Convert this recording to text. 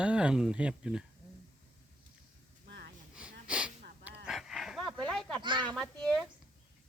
มันแหบอยู่นะ ว่าไปไล่กัดหมามาตี